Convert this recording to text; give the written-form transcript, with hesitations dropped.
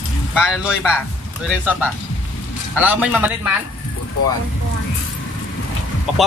បាទលុយបាទលុយរៀនសុទ្ធបាទឥឡូវមិញ1លីត្រប៉ុន្មាន 4000។